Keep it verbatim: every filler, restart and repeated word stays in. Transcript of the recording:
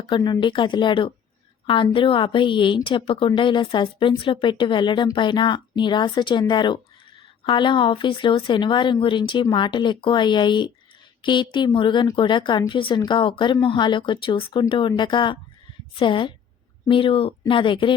అక్కడి నుండి కదిలాడు. అందరూ అభయ్ ఏం చెప్పకుండా ఇలా సస్పెన్స్లో పెట్టి వెళ్ళడం పైన నిరాశ చెందారు. అలా ఆఫీస్లో శనివారం గురించి మాటలు ఎక్కువ అయ్యాయి. కీర్తి, మురుగన్ కూడా కన్ఫ్యూజన్గా ఒకరి మొహాలు ఒకరు చూసుకుంటూ ఉండగా, సార్, మీరు నా దగ్గర.